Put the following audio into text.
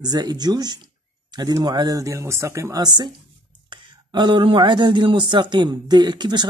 زائد 2. هذه المعادلة ديال المستقيم AC. Alors المعادلة ديال المستقيم D كيفاش؟